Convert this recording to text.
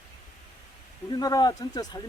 우리나라 전체 산림.